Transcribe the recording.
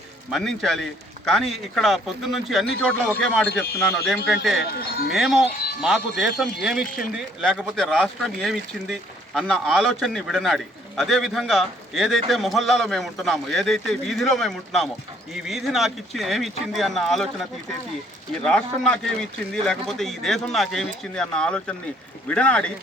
మన్నించాలి. కానీ ఇక్కడ పొద్దున్నుంచి అన్ని చోట్ల ఒకే మాట చెప్తున్నాను, అదేమిటంటే మేము మాకు దేశం ఏమిచ్చింది లేకపోతే రాష్ట్రం ఏమిచ్చింది అన్న ఆలోచనని విడనాడి, అదేవిధంగా ఏదైతే మొహల్లాలో మేము ఉంటున్నామో, ఏదైతే వీధిలో మేము ఉంటున్నామో, ఈ వీధి నాకు ఏమిచ్చింది అన్న ఆలోచన తీసేసి ఈ రాష్ట్రం నాకేమిచ్చింది లేకపోతే ఈ దేశం నాకేమిచ్చింది అన్న ఆలోచనని విడనాడి.